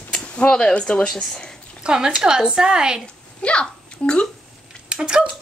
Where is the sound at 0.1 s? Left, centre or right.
Centre.